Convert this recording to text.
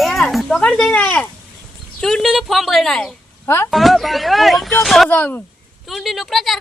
તો કોણ જઈને આયા? ચૂંટણીનું ફોર્મ ભરીને આયા. હા, ચૂંટણીનો પ્રચાર.